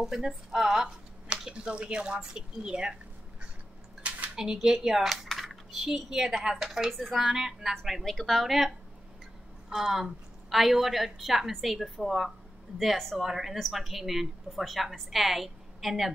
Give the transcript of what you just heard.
Open this up. My kitten's over here wants to eat it. And you get your sheet here that has the prices on it, and that's what I like about it. I ordered ShopMissA before this order, and this one came in before ShopMissA, and they're